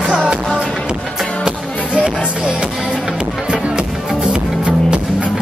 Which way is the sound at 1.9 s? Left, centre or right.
Right.